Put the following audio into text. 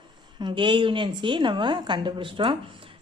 A union C நம்ம கண்டுபிடிச்சிட்டோம்.